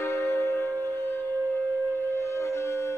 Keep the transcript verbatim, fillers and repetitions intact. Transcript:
(no speech)